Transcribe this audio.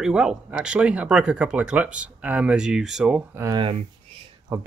Pretty well, actually. I broke a couple of clips, as you saw. I've